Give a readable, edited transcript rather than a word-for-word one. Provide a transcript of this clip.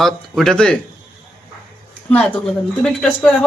ওইটাতে? না, এতগুলো না। তুমি একটু টেস্ট করে দেখো।